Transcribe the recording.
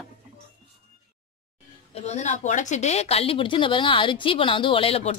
இப்போ வந்து நான் புடச்சிட்டு கள்ளி பிடிச்சி இந்த பாருங்க அரிச்சு இப்போ நான் வந்து உலையில போட்டு.